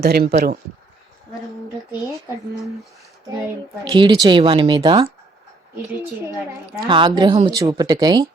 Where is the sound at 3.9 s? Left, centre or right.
Centre.